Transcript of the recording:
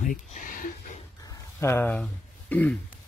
Ikke?